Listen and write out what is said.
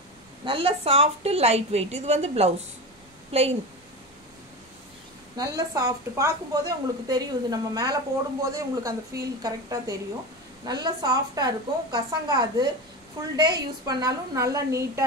நல்ல soft light weight. இது வந்து ப்ளவுஸ் பிளெயின், நல்ல சாஃப்ட். பார்க்கும்போதே உங்களுக்கு தெரியும், இது நம்ம மேலே போடும்போதே உங்களுக்கு அந்த ஃபீல் கரெக்டாக தெரியும். நல்ல சாஃப்டாக இருக்கும், கசங்காது. Full day use பண்ணாலும் நல்லா நீட்டாக.